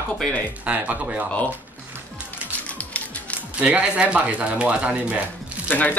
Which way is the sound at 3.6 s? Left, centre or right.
Centre.